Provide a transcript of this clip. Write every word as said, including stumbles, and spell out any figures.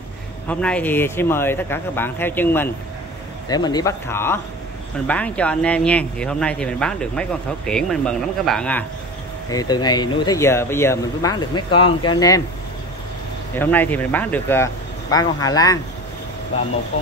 Hôm nay thì xin mời tất cả các bạn theo chân mình để mình đi bắt thỏ, mình bán cho anh em nha. Thì hôm nay thì mình bán được mấy con thỏ kiểng, mình mừng lắm các bạn à. Thì từ ngày nuôi tới giờ, bây giờ mình mới bán được mấy con cho anh em. Thì hôm nay thì mình bán được ba con Hà Lan và một con.